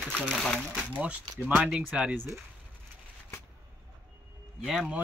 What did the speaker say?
சொல்ல பாருங்க, most demanding sarees. ஏன் மோஸ்ட்?